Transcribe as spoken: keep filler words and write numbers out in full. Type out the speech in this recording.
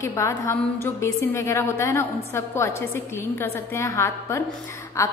के बाद हम जो बेसिन वगैरह होता है ना, उन सबको अच्छे से क्लीन कर सकते हैं हाथ पर। आप।